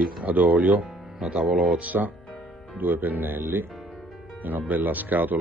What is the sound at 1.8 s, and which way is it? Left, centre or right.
Speech, right.